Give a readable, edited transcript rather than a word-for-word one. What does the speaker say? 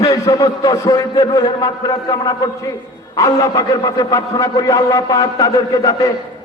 সেই সমস্ত শহীদদের রুহের মাগফিরাত কামনা করছি। আল্লাহ পাকের কাছে প্রার্থনা করি, আল্লাহ পাক তাদেরকে যাতে